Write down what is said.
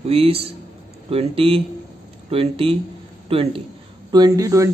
20 20 20 20 20 20.